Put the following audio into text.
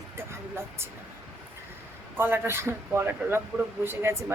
ভালো লাগছিল না, গলা টলা পুরো বসে গেছে।